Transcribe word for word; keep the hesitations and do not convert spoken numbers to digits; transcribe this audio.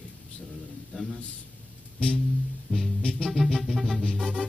Cerrar las ventanas.